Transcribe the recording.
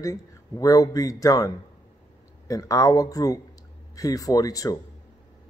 Will be done in our group P42.